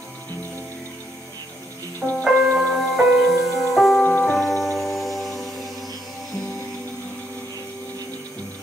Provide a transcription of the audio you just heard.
(no speech)